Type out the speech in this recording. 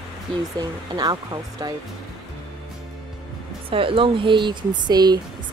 using an alcohol stove. So along here you can see it's